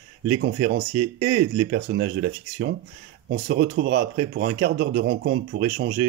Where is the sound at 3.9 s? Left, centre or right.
Right.